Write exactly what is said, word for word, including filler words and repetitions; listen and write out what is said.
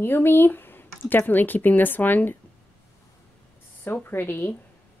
Yumi, definitely keeping this one. So pretty.